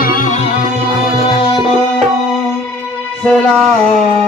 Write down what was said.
सलाम।